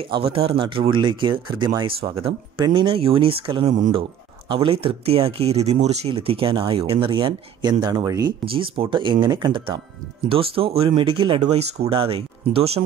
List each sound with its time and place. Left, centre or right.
0.0 s speech: right
3.7 s speech: right